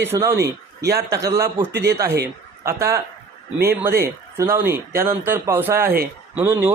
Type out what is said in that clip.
सुनावणी या तक्रारीला पुष्टी देत आहे. आता मेमध्ये सुनावणी, त्यानंतर पावसाळा आहे, म्हणून.